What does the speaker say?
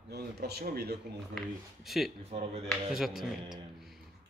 Nel prossimo video comunque vi farò vedere come.